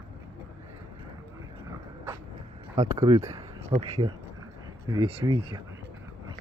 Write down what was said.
Открыт вообще весь, видите.